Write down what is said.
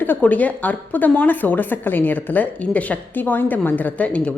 இருக்கக்கூடிய அற்புதமான சோடசக்கலை நேரத்தில் இந்த சக்தி வாய்ந்த மந்திரத்தை நீங்கள்